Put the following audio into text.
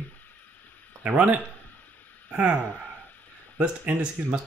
I run it. List indices must